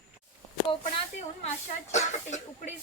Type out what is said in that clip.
कोकणात येऊन माशाची आमटी उकडी.